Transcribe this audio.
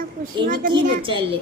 എനിക്കെന്ന് വെച്ചാലേ.